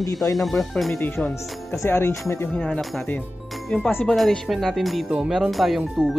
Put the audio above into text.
Dito ay number of permutations kasi arrangement yung hinahanap natin. Yung possible arrangement natin dito, meron tayong two.